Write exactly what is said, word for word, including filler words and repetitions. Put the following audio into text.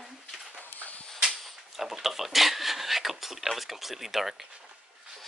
I what the fuck? I complete, that was completely dark.